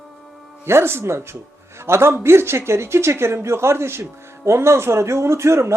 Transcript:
Yarısından çoğu. Adam bir çeker iki çekerim diyor kardeşim. Ondan sonra diyor unutuyorum. Ne